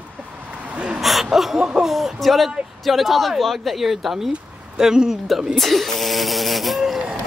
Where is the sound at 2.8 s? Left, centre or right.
Centre.